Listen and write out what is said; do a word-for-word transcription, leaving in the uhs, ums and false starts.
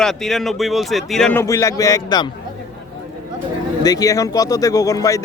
তিরানব্বই বলছে, তিরানব্বই লাগবে একদম। দেখি এখন কততে গোগন ভাই।